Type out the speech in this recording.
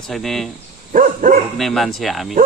छैन, भोग्ने मान्छे हामी।